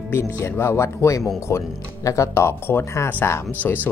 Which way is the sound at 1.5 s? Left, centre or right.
Left.